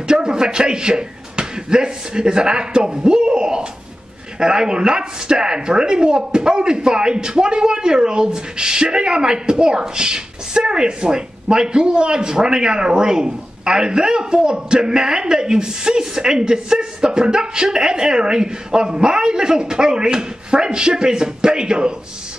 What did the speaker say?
Derpification. This is an act of war! And I will not stand for any more ponyfied 21-year-olds shitting on my porch! Seriously, my gulag's running out of room. I therefore demand that you cease and desist the production and airing of My Little Pony, Friendship is Bagels.